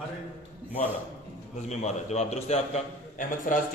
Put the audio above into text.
मुअर्रा, नज़्म मुअर्रा। जवाब दुरुस्त है आपका। अहमद फराज।